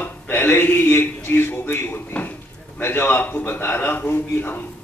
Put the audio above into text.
पहले ही ये चीज हो गई होती। मैं जब आपको बता रहा हूं कि हम।